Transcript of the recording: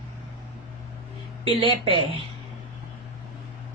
Pilepe.